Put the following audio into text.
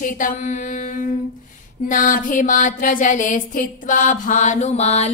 नाभिमात्रजले स्थित्वा भानुमाल।